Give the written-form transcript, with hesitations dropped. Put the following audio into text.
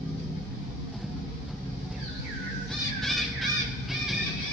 (no speech)